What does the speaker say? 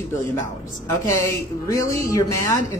billion. Okay, really? You're mad?